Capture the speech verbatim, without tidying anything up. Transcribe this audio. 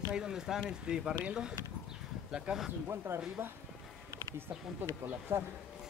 Es ahí donde están este, barriendo. La casa se encuentra arriba y está a punto de colapsar.